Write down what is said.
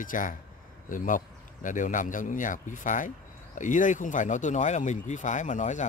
Trà rồi Mộc là đều nằm trong những nhà quý phái. Ý đây không phải nói tôi nói là mình quý phái mà nói rằng.